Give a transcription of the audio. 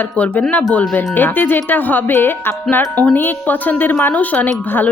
করবেন না, বলবেন না। এতে যেটা হবে, আপনার অনেক পছন্দের মানুষ অনেক ভালো।